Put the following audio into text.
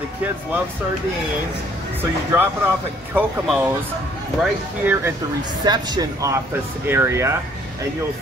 The kids love sardines, so you drop it off at Kokomo's right here at the reception office area, and you'll